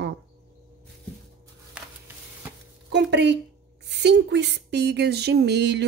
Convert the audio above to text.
Ó. Comprei 5 espigas de milho.